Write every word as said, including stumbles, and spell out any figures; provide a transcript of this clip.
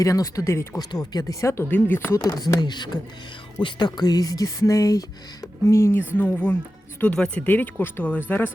дев'яносто дев'ять коштував, п'ятдесят один відсоток знижки. Ось такий з Дісней, міні знову. сто двадцять дев'ять коштувало, зараз.